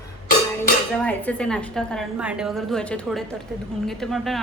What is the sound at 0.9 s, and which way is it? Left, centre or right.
A woman's voice, centre.